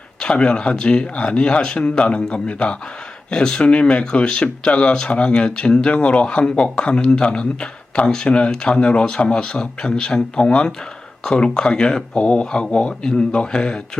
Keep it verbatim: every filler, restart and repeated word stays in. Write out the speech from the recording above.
차별하지 아니하신다는 겁니다. 예수님의 그 십자가 사랑에 진정으로 항복하는 자는 당신을 자녀로 삼아서 평생 동안 거룩하게 보호하고 인도해